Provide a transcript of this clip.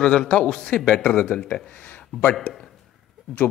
Result था उससे better result है। बट जो